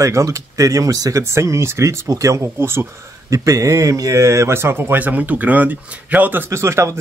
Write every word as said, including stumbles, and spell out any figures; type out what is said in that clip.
Alegando que teríamos cerca de cem mil inscritos, porque é um concurso de P M, é, vai ser uma concorrência muito grande. Já outras pessoas estavam